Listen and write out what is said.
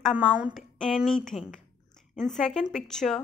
Amount anything. In second picture,